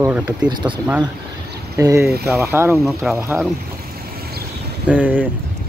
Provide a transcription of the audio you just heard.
Repetir esta semana. ¿Trabajaron? ¿No trabajaron?